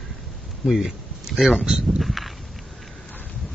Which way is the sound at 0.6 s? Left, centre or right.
Centre.